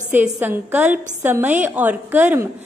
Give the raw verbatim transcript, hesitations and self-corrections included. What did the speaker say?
से संकल्प, समय और कर्म।